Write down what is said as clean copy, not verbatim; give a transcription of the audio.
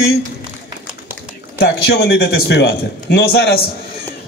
Так, що ви не йдете співати? Ну а зараз.